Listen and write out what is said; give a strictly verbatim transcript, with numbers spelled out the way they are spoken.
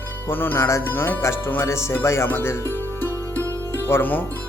কোনো নারাজ নয়, কাস্টমারের সেবাই আমাদের কর্ম।